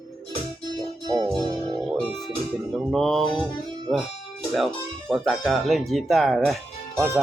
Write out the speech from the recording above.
โอ้โหศิลปินน้องๆนะแล้วพรศักดิ์ก็เล่นกีตาร์นะพรศักดิ์